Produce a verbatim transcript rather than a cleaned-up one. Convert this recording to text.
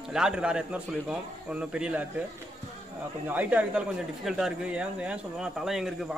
லேட்ரு வேறு எத்தனை சொல்லியிருக்கோம், ஒன்றும் பெரிய லேட்ரு. கொஞ்சம் ஹைட்டாக இருக்கிறதால கொஞ்சம் டிஃபிகல்ட்டாக இருக்குது. ஏன் ஏன் சொல்கிறோன்னா தலை எங்கே இருக்குது.